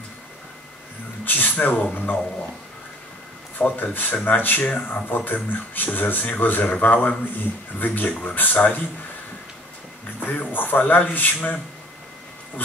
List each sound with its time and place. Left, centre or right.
1.2 s speech: left
3.5 s speech: left
10.2 s speech: left